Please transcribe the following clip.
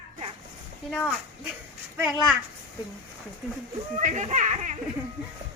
พี่น้อง แปลงล่างตึงตึงตึงตึงตึง เป็นขาแห้ง